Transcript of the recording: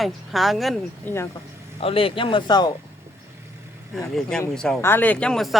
หาเงินอีหยังก็เอาเลขยามมื้อเช้า หาเลขยามมื้อเช้า หาเลขยามมื้อเช้า